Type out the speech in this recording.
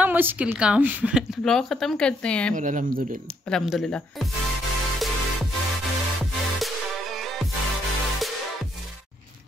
मुश्किल काम। ब्लॉग ख़त्म करते हैं और अल्हम्दुलिल्लाह। अल्हम्दुलिल्लाह।